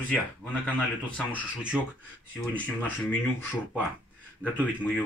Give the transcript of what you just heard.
Друзья, вы на канале Тот самый шашлычок. В сегодняшнем нашем меню шурпа. Готовить мы ее